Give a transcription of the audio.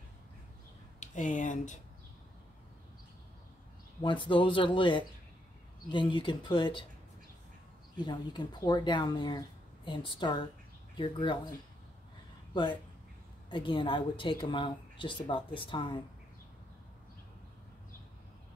And once those are lit, then you can put, you know, you can pour it down there and start your grilling. But again, I would take them out just about this time.